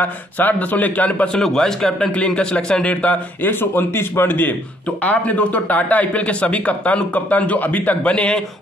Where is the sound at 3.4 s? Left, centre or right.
Left.